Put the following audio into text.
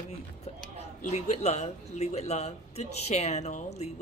Lead with Love, Lead with Love, the channel, Lead.